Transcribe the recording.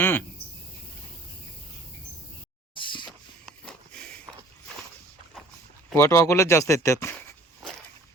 वटवाकुलच जास्त आहेत त्यात.